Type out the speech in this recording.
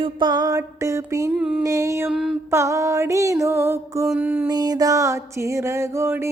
പാട്ട് പിന്നെയും പാടി നോക്കുന്നിതാ ചിറകൊടി.